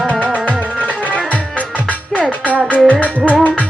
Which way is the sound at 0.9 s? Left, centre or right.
Left.